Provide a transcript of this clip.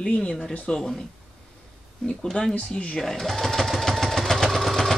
Линии нарисованной, никуда не съезжая.